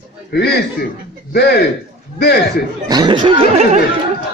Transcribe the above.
8, 9, 10.